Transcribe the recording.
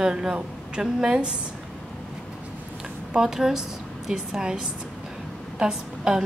The Jumpman's buttons design does a